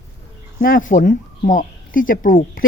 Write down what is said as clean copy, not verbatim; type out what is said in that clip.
หน้าฝนเหมาะที่จะปลูกพริก